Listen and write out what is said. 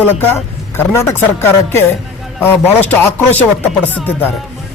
ಮೂಲಕ ಕರ್ನಾಟಕ ಸರ್ಕಾರಕ್ಕೆ ಬಹಳಷ್ಟು ಆಕ್ರೋಶ ವ್ಯಕ್ತಪಡಿಸುತ್ತಿದ್ದಾರೆ.